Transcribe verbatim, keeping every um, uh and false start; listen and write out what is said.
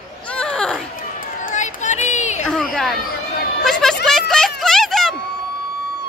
Ugh. All right, buddy. Oh, God. Push, push, squeeze, squeeze, squeeze him!